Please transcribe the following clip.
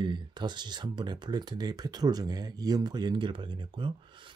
5시 3분에 플랜트 내 patrol 중에 이음과 연기를 발견했고요.